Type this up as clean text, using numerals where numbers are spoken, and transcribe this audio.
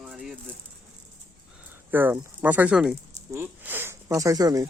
কেন মাছ আইছো নি? মাছ আইছো নি?